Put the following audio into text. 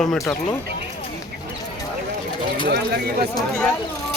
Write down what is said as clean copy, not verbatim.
కిలోమీటర్లు.